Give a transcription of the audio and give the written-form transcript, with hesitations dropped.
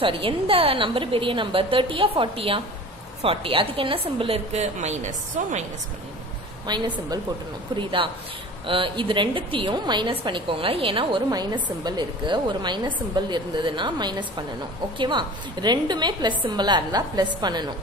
Sorry, எந்த number பெரிய number? 30யா 40யா? 40. அதுக்கு என்ன சிம்பிள் இருக்கு? Minus. So minus பண்ணிடணும், மைனஸ் சிம்பிள் போட்டுடணும். புரியுதா? இது ரெண்டுத்தையும் மைனஸ் பண்ணிக்கோங்க. ஏன்னா ஒரு மைனஸ் சிம்பிள் இருக்கு. ஒரு மைனஸ் சிம்பிள் இருந்ததுன்னா மைனஸ் பண்ணணும். ஓகேவா? ரெண்டுமே பிளஸ் சிம்பிளா இருந்தா பிளஸ் பண்ணணும்.